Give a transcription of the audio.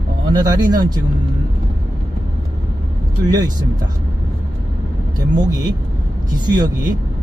어느 다리는 지금 뚫려 있습니다. 갯목이 기수역이.